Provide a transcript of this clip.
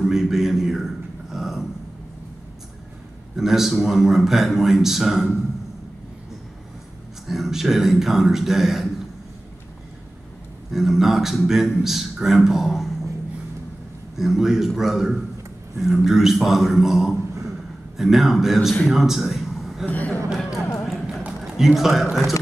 Me being here. And that's the one where I'm Pat and Wayne's son, and I'm Shaylee and Connor's dad, and I'm Knox and Benton's grandpa, and I'm Leah's brother, and I'm Drew's father-in-law, and now I'm Bev's fiance. You clap, that's